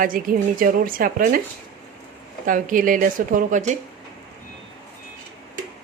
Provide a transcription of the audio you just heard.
હજી ઘીની જરૂર છે આપણને, તો હવે ઘી લઈ લેશું થોડુંક હજી.